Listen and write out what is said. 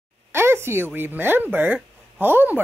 As you remember, Homer